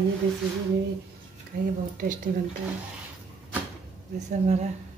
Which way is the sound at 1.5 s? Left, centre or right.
Right.